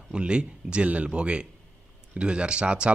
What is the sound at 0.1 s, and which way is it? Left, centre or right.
A man's voice, right.